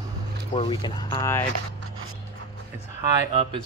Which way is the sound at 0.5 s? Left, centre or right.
Centre.